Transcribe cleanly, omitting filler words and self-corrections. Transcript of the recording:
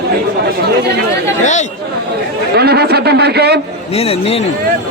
ধন্যবাদ সাদ্দাম ভাইকে। নিয়ে নেন, নিয়ে নিন।